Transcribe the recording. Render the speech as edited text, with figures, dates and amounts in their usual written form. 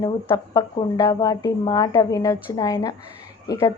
నువ్వు తప్పకుండా వాటి మాట వినొచ్చు నాయన. ఇక.